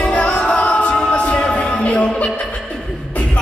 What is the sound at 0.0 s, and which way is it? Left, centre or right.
A capella, left.